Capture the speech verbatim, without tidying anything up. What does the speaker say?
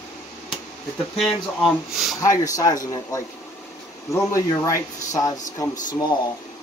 It depends on how you're sizing it. Like, normally your right size comes small.